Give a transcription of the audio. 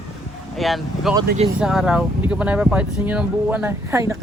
Ayan, ikukot ni Jess isang araw. Hindi ko pa napapakita sa inyo ng buuan na. Ay,